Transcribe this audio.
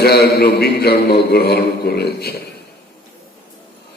নবী জন্মগ্রহণ করেছে।